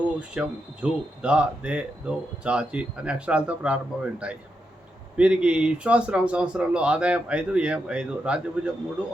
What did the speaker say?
షం, ఝు, the, they, దో, చాచి అనే అక్షరాలతో ప్రారంభమై ఉంటాయి. వీరికి విశ్వాస సంవత్సరంలో ఆదాయం 5, వ్యయం 5, రాజ్యభుజం 3.